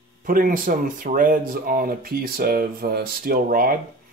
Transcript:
Putting some threads on a piece of steel rod.